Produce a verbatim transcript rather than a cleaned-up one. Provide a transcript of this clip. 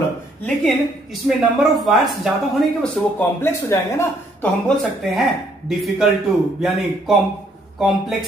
लेकिन इसमें number of wires ज्यादा होने की वजह से वो कॉम्प्लेक्स हो जाएंगे ना, तो हम बोल सकते हैं डिफिकल्ट टू, यानी कॉम्प्लेक्स।